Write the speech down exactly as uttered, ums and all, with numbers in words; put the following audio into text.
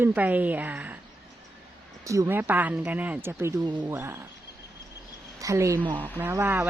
ขึ้นไปอ่า กิ่วแม่ปานกันนะจะไปดูอ่า ทะเลหมอกนะว่า